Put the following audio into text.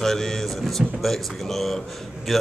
Tight ends and some backs we can get.